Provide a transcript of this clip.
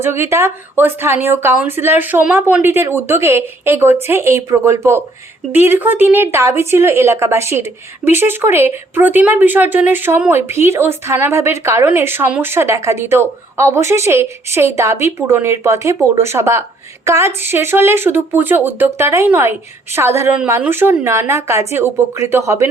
সহযোগিতা ও স্থানীয় কাউন্সিলর সোমা পণ্ডিতের উদ্যোগে এগোচ্ছে এই প্রকল্প। দীর্ঘদিনের দাবি ছিল এলাকাবাসীর। বিশেষ করে প্রতিমা বিসর্জনের সময় ভিড় ও স্থানাভাবের কারণে সমস্যা দেখা দিত। অবশেষে সেই দাবি পূরণের পথে পৌরসভা। কাজ শেষ হলে শুধু পুজো উদ্যোক্তারাই নয়, সাধারণ মানুষও নানা কাজে উপকৃত হবেন।